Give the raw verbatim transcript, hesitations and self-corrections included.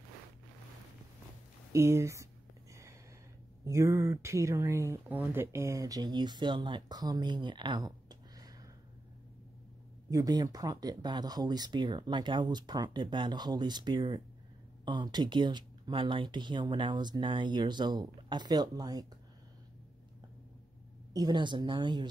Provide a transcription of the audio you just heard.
If you're teetering on the edge and you feel like coming out, you're being prompted by the Holy Spirit, like I was prompted by the Holy Spirit um, to give my life to Him when I was nine years old. I felt like, even as a nine years